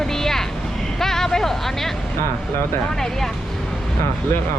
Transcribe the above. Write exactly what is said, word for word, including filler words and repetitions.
ดีอ่ะ ก็เอาไปเถอะเอาเนี้ย อ่ะ แล้วแต่ เอาไหนดีอ่ะ อ่ะ เลือกเอา